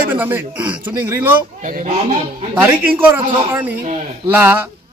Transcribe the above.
Pen tame choningrilo. Tarik 26 arni la.